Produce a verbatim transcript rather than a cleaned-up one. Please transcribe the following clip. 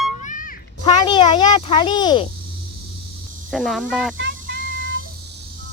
다리 아야 다리 สนามบาส.